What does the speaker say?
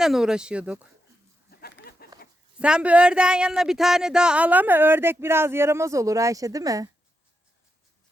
Uğraşıyorduk. Sen bir ördeğin yanına bir tane daha al ama ördek biraz yaramaz olur Ayşe, değil mi?